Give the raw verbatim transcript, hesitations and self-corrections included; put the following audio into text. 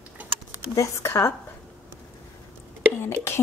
This cup, and it came